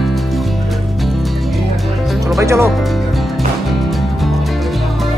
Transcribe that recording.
चलो भाई चलो।